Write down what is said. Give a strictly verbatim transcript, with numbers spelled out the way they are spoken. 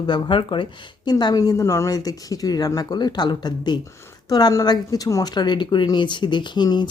ব্যবহার করে, কিন্তু আমি কিন্তু নর্মালিতে খিচুড়ি রান্না করলে একটু আলুটা দিই। তো রান্নার আগে কিছু মশলা রেডি করে নিয়েছি, দেখিয়ে নিয়েছি।